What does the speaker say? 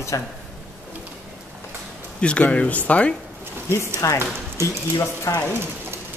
This guy was Thai? He's Thai. He was Thai.